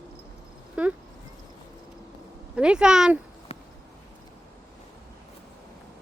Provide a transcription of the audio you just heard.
อันนี้ก่อน